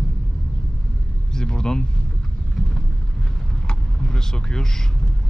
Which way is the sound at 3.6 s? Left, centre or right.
Left.